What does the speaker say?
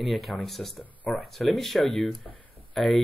Any accounting system. All right, so let me show you a